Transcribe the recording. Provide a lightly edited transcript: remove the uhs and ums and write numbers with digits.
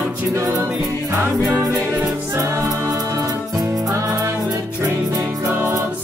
You know me? I'm your native son. I'm the train they call the